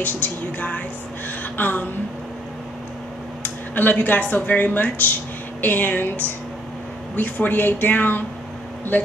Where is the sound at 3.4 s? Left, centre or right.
Left.